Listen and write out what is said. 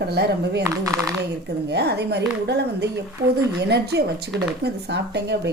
கடலை ரொம்பவே வந்து உதவியாக இருக்குதுங்க. அதே மாதிரி உடலை வந்து எப்போதும் எனர்ஜியை வச்சுக்கிறதுக்கும் இது சாப்பிட்டீங்க.